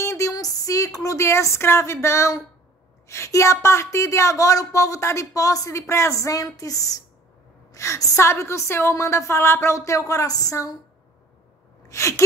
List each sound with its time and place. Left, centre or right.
0.0 s a woman's voice: left
11.9 s a woman's voice: left